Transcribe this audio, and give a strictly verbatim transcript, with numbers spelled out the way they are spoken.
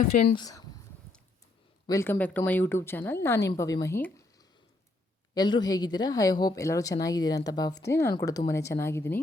Friends, welcome back to my YouTube channel. ನಾನು ನಿಮ್ಮ ಪವಿ ಮಹಿ. ಎಲ್ಲರೂ ಹೇಗಿದ್ದೀರಾ? I hope ಎಲ್ಲರೂ ಚೆನ್ನಾಗಿದ್ದೀರಾ ಅಂತ ಭಾವಿಸ್ತೀನಿ. ನಾನು ಕೂಡ ತುಂಬಾ ಚೆನ್ನಾಗಿದ್ದೀನಿ.